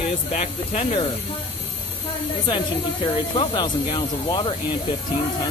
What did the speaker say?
Is back the tender. This engine can carry 12,000 gallons of water and 15 tons.